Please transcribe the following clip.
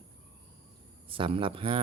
สำหรับ